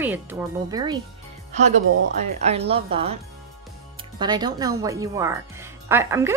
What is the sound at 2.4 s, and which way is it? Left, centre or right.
Speech, centre.